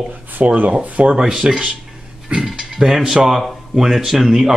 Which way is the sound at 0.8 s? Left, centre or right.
Right.